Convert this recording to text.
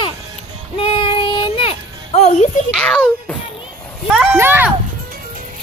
Marinette. Oh, you think? Ow! No!